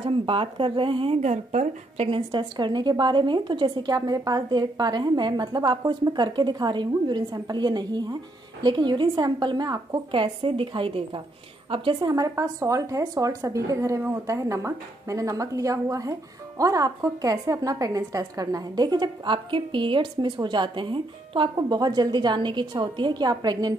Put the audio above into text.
हम बात कर रहे हैं घर पर प्रेगनेंसी टेस्ट करने के बारे में। तो जैसे कि आप मेरे पास देख पा रहे हैं, मैं मतलब आपको इसमें करके दिखा रही हूँ, यूरिन सैंपल ये नहीं है, लेकिन यूरिन सैंपल में आपको कैसे दिखाई देगा। अब जैसे हमारे पास सॉल्ट है, सॉल्ट सभी के घर में होता है, नमक, मैंने नमक लिया हुआ है। और आपको कैसे अपना प्रेगनेंसी टेस्ट करना है। देखिए, जब आपके पीरियड्स मिस हो जाते हैं तो आपको बहुत जल्दी जानने की इच्छा होती है कि आप प्रेग्नेंट।